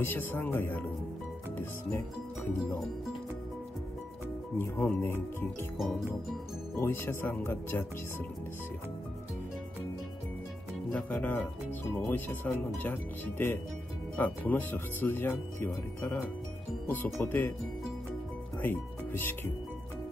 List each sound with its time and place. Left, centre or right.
0.0 s speech: left
5.0 s speech: left
5.8 s music: centre
6.7 s speech: left
10.9 s speech: left
18.6 s speech: left